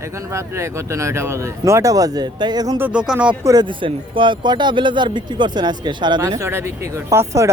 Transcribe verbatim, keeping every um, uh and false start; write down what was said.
এখন রাত্রে কত, নয়টা বাজে। নয়টা বাজে। তাই এখন তো দোকান অফ করে দিছেন। ক- কয়টা ব্লেজার বিক্রি করছেন আজকে সারাদিনে? পাঁচ ছটা বিক্রি করছি। পাঁচ ছয়টা।